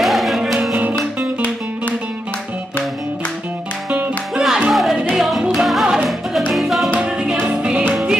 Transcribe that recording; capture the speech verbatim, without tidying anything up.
Well, I voted they all move out, but the bees all voted against me.